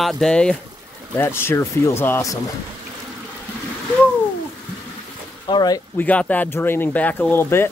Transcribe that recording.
Hot day, that sure feels awesome. Woo! All right, we got that draining back a little bit.